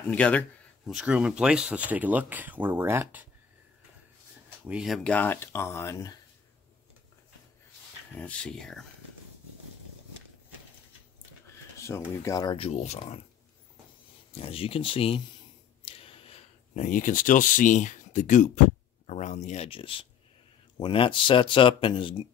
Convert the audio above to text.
Together, we'll screw them in place. Let's take a look where we're at. We have got on, let's see here. So we've got our jewels on. As you can see, now you can still see the goop around the edges. When that sets up and is